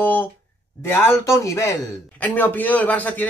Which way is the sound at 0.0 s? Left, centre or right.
Left.